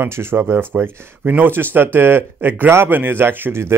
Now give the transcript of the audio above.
Countries who have earthquake, we notice that a graben is actually there.